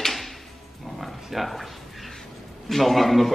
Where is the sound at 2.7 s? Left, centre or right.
Centre.